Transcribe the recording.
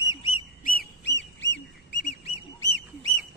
(no speech)